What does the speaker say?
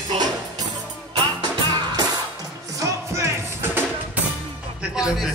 Sumfest. Take it up.